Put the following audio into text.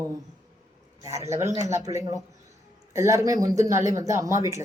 வேறு லெவலுங்க எல்லா பிள்ளைங்களும். எல்லாருமே முந்தின நாளே வந்து அம்மா வீட்டில்.